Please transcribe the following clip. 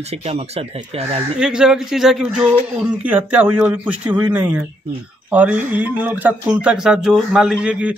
पीछे क्या मकसद है, क्या राजनीति? एक जगह की चीज़ है कि जो उनकी हत्या हुई है अभी पुष्टि हुई नहीं है, और इन लोगों के साथ क्रूरता के साथ जो मान लीजिए कि।